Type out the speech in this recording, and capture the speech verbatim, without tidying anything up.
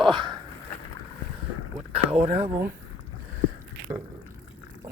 ปวดเข่านะครับผม